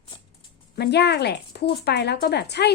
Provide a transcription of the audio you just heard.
มันยากแหละ พูดไปแล้วก็แบบใช่